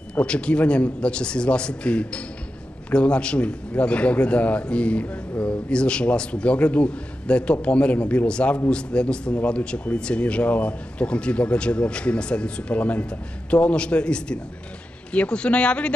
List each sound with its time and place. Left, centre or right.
0.2 s speech: left
9.4 s speech: left
9.9 s speech: left